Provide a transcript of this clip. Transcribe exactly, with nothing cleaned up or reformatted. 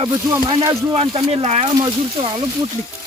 આ બધું અમારે ના જોવાનું, તમે લાયા મજૂર તો હાલો પોટલી.